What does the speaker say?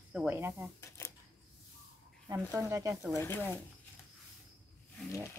สวยนะคะ ลำต้นก็จะสวยด้วย เยอะ